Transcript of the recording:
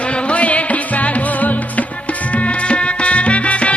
হয়েছি পাগল।